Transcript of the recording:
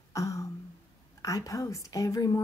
I post every morning.